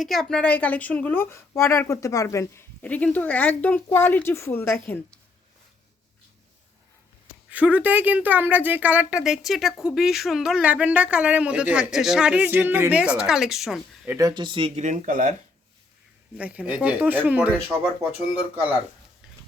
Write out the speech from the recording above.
থেকে আপনারা এই কালেকশনগুলো অর্ডার করতে পারবেন। এটা কিন্তু একদম কোয়ালিটি ফুল। দেখেন, শুরুতেই কিন্তু আমরা যে কালারটা দেখছি এটা খুবই সুন্দর ল্যাভেন্ডার কালারের মধ্যে থাকছে। শাড়ির জন্য বেস্ট কালেকশন। এটা হচ্ছে sea green colour. দেখেন কত সুন্দর। সবার পছন্দের কালার।